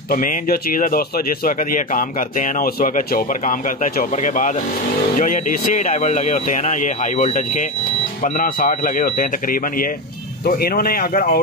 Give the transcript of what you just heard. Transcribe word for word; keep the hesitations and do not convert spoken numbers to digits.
तो मेन जो चीज़ है दोस्तों, जिस वक्त ये काम करते हैं ना उस वक्त चॉपर काम करता है। चॉपर के बाद जो ये डीसी डायोड लगे होते हैं ना, ये हाई वोल्टेज के पंद्रह साठ लगे होते हैं तकरीबन ये, तो इन्होंने अगर आउट।